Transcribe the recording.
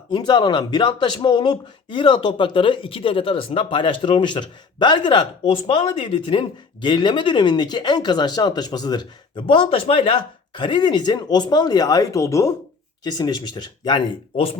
İmzalanan bir antlaşma olup İran toprakları iki devlet arasında paylaştırılmıştır. Belgrad Osmanlı Devleti'nin gerileme dönemindeki en kazançlı antlaşmasıdır. Ve bu antlaşmayla Karadeniz'in Osmanlı'ya ait olduğu kesinleşmiştir. Yani Osmanlı